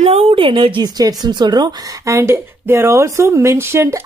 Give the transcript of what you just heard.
Allowed energy states சொல்றோம். And they are also mentioned.